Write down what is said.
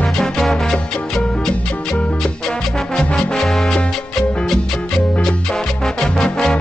(no speech)